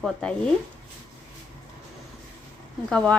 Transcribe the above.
పోతాయి. ఇంకా.